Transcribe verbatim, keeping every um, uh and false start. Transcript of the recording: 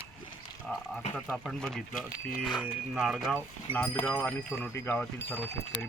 आ- आत्ताच आपण बघितलं की नाडगाव, नांदगाव आणि सोनोटी गावातील सर्व शेतकरी.